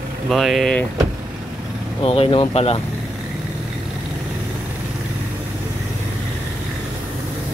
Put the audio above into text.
Bye. Okay naman pala.